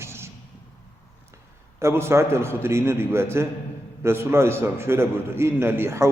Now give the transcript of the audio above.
Ebu Sa'id el-Hudri'nin rivayeti, Resulullah Aleyhisselam şöyle buyurdu. İnne li.